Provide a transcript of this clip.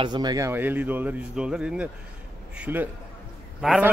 Arzimagan 50 dollar, 100 dollar endi shular. Baribir.